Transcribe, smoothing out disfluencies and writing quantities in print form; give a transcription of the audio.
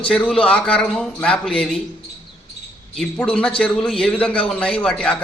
చెరువులు ఆకారము మ్యాపులు ఏవి, ఇప్పుడున్న చెరువులు ఏ విధంగా ఉన్నాయి, వాటి ఆకారం.